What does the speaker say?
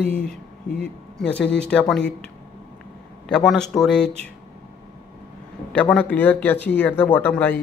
Messages, tap on it, tap on a storage, tap on a clear cache at the bottom right.